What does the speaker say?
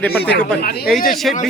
এপার থেকে ওপার। এই যে সেই।